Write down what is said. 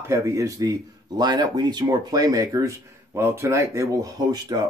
Heavy is the lineup. We need some more playmakers. Well, tonight they will host